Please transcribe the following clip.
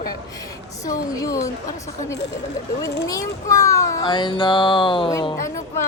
So, yun. Para sa kanila talaga to. With name pa! I know. With ano pa?